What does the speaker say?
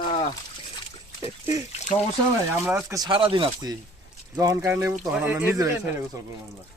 সমস্যা নাই, আমরা আজকে সারাদিন আছি, যখন কারেন্ট নেবো তখন আমরা নিজেরাই ছেড়ে গোসল করবো আমরা।